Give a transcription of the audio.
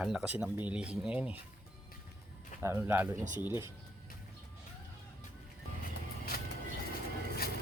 Mahal na kasi ng bilihin ngayon eh. Lalo-lalo yung sili.